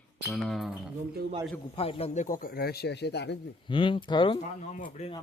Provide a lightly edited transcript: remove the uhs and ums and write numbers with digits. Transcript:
પણ આમ તો એવું મારું છે ગુફા એટલે અંદર કોક રહસ્ય હશે તારે જ ને. ખરું.